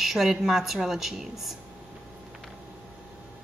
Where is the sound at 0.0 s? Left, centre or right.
Centre.